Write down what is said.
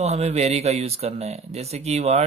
तो हमें वेरी का यूज करना है। जैसे कि what.